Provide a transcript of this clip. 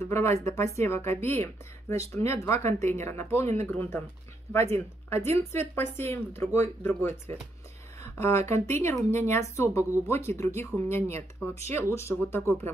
Добралась до посева кобеи. Значит, у меня два контейнера, наполнены грунтом. В один один цвет посеем, в другой другой цвет. Контейнер у меня не особо глубокий, других у меня нет. Вообще лучше вот такой прям.